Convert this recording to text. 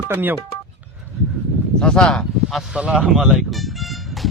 নিয়েও। চাচা, আসসালামু আলাইকুম।